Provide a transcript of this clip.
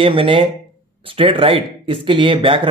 मैंने straight right इसके लिए बैक।